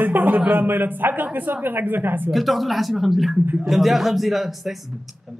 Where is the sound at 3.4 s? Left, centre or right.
Right.